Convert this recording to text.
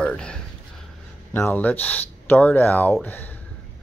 Now let's start out.